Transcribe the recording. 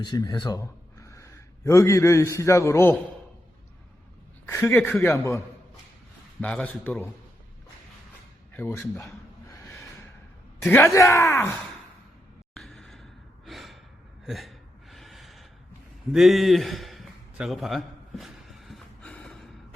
열심히 해서 여기를 시작으로 크게 크게 한번 나갈 수 있도록 해보겠습니다. 들어가자! 네. 내일 작업할.